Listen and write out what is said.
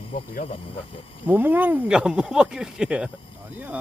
먹고 야도 안 먹었어. 못 먹는 게 안 못 바뀌지. 아니야.